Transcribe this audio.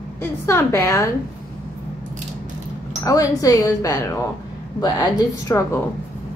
It's not bad. I wouldn't say it was bad at all, but I did struggle.